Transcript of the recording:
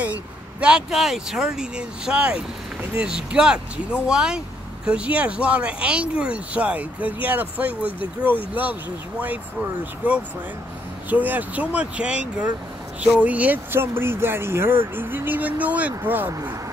That guy's hurting inside in his guts. You know why? Because he has a lot of anger inside. Because he had a fight with the girl he loves, his wife or his girlfriend. So he has so much anger. So he hit somebody that he hurt. He didn't even know him probably.